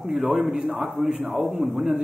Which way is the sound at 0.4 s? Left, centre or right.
Centre.